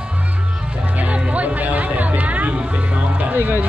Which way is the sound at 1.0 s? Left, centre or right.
Right.